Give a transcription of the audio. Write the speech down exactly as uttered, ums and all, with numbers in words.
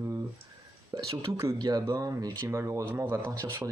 Bah, surtout que Gabin, mais qui malheureusement va partir sur